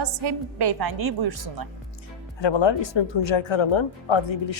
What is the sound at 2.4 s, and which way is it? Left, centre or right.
Speech, left.